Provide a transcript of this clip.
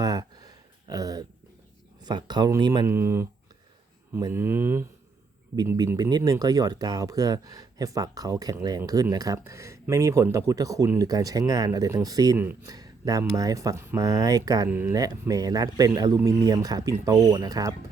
ว่า ฝักเขาตรงนี้มัน เหมือน บินบินเป็นนิดนึงก็หยอดกาวเพื่อให้ฝักเขาแข็งแรงขึ้นนะครับ ไม่มีผลต่อพุทธคุณหรือการใช้งานอะไรทั้งสิ้น ด้ามไม้ฝักไม้กันและแหมรัดเป็นอลูมิเนียมขาปิ่นโตนะครับ